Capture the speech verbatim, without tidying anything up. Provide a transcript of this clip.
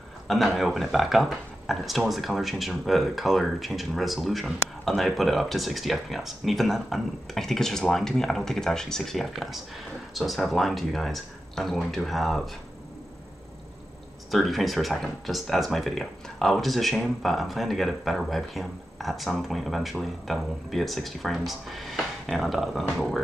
And then I open it back up, and it still has the color change in, uh, color change in resolution, and then I put it up to sixty F P S. And even then, I'm, I think it's just lying to me. I don't think it's actually sixty F P S. So instead of lying to you guys, I'm going to have thirty frames per second, just as my video, uh, which is a shame, but I'm planning to get a better webcam at some point eventually that'll be at sixty frames, and uh, then it'll work.